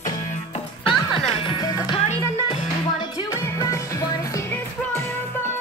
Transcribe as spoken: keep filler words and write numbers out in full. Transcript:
Vámonos! There's a party tonight, we wanna do it right. Wanna see this royal.